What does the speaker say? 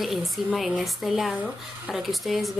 Encima en este lado para que ustedes